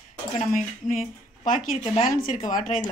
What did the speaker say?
இப்போ நம்ம பாக்கி இருக்க பேலன்ஸ் இருக்க வாட்டரை இதில்.